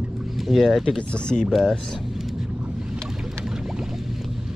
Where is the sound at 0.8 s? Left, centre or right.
Left.